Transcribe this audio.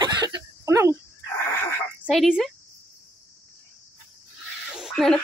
Side.